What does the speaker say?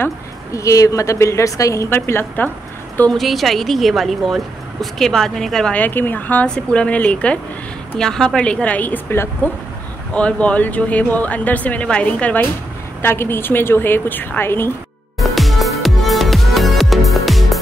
ये मतलब बिल्डर्स का यहीं पर प्लग था, तो मुझे ये चाहिए थी ये वाली वॉल। उसके बाद मैंने करवाया कि मैं यहाँ से पूरा मैंने लेकर यहाँ पर लेकर आई इस प्लग को, और वॉल जो है वो अंदर से मैंने वायरिंग करवाई ताकि बीच में जो है कुछ आए नहीं।